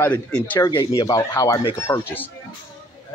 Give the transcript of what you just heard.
To interrogate me about how I make a purchase.